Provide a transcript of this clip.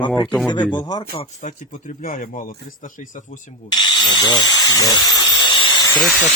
А прикинь, диви, Автомобілі. Болгарка, кстати, потребляє мало, 368 Вт. Да. 300.